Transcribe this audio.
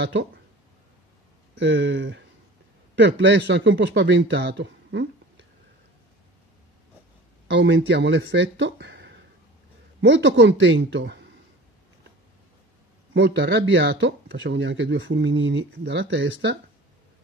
Perplesso, anche un po' spaventato. Aumentiamo l'effetto. Molto contento, molto arrabbiato, facciamo anche due fulminini dalla testa.